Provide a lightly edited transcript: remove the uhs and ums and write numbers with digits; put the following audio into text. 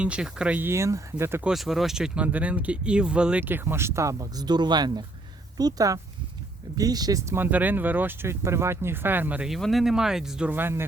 Інших країн, де також вирощують мандаринки і в великих масштабах, здоровенних. Тут більшість мандарин вирощують приватні фермери, і вони не мають здоровенних.